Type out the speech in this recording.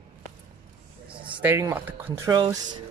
Steering mounted controls.